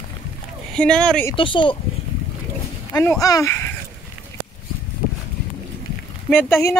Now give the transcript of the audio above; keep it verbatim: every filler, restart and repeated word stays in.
Hinari ito so ano ah. Medta.